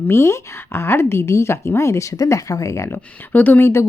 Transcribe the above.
মেয়ে আর দিদি কাকিমা এদের সাথে দেখা হয়ে গেল। প্রথমেই তো।